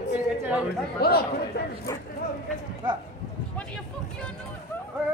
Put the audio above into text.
What the fuck you doing, bro?